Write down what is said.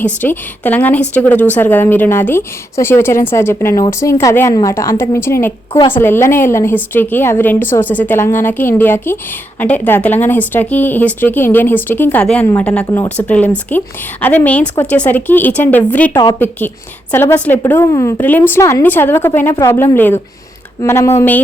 History, Telangana history కూడా చూసారు కదా మీరు నాది. సో శివచరణ్ సార్ చెప్పిన నోట్స్ ఇంకా అదే అనమాట. అంతకుమించి నేను ఎక్కువ అసలు వెళ్ళనే వెళ్ళను హిస్టరీకి. అవి రెండు సోర్సెస్, తెలంగాణకి ఇండియాకి, అంటే తెలంగాణ హిస్టరీకి ఇండియన్ హిస్టరీకి ఇంకా అదే అనమాట నాకు నోట్స్ ప్రిలిమ్స్కి. అదే మెయిన్స్కి వచ్చేసరికి each and every టాపిక్కి సిలబస్లో ఇప్పుడు ప్రిలిమ్స్లో అన్ని చదవకపోయినా ప్రాబ్లం లేదు, మనము.